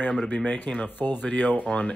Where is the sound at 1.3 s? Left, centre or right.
Left.